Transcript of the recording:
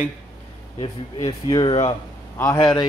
If you're, I had a